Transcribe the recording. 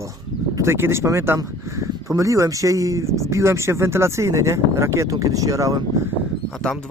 Tutaj kiedyś pamiętam, pomyliłem się i wbiłem się w wentylacyjny, nie? Rakietą kiedyś jarałem. A tam dwa.